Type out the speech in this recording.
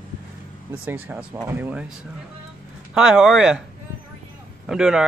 This thing's kind of small anyway, so. Hi, how are you? Good, how are you? I'm doing all